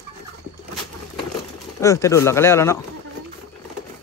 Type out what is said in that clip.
ແຕ່ດົນແລ້ວກໍແລ້ວແລ້ວເນາະ.